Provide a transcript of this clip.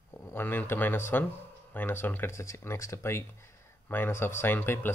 One into minus one minus one கிடச்சிச்சு. Next pi, minus of sine pi plus.